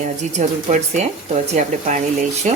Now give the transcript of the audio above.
હજી જરૂર પડશે તો હજી આપણે પાણી લઈશું.